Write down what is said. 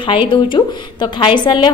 ଖାଇ ଦେଉଛୁ। ତ ଖାଇସାରିଲେ।